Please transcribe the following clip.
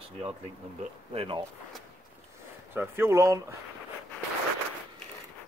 Actually, I'd link them, but they're not. So fuel on.